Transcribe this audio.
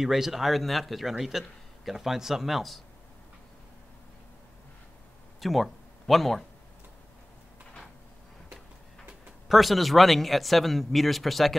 You raise it higher than that because you're underneath it. Got to find something else. Two more. One more. Person is running at 7 meters per second.